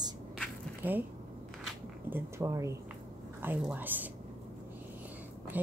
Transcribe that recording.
Okay? Don't worry, I was. Okay.